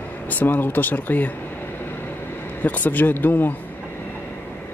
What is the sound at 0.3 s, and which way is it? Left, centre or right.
Speech, left.